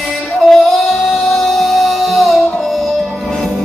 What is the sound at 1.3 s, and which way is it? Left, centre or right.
Music, centre.